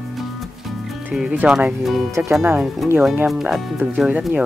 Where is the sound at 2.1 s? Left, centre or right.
Right.